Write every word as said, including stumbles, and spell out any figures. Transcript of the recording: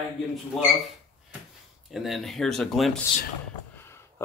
Give them some love. And then here's a glimpse.